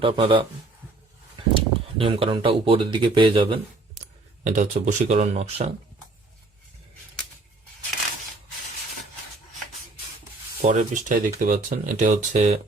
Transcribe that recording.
আপনারা নিয়মকানুনটা উপরের দিকে পেয়ে যাবেন। এটা হচ্ছে বশীকরণ নকশা। পরের পৃষ্ঠায় দেখতে পাচ্ছেন এটা হচ্ছে